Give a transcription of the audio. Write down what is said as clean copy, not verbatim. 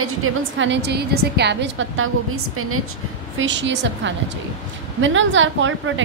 Vegetables खाने चाहिए, जैसे कैबेज, पत्ता गोभी, स्पिनच, फिश, ये सब खाना चाहिए। Minerals are called.